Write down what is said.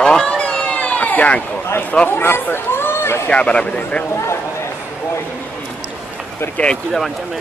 A fianco al Sofmart, alla Chiabara, vedete? Perché qui davanti a me